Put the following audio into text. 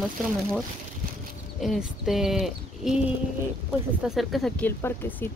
Muestro mejor. Y pues está cerca aquí el parquecito.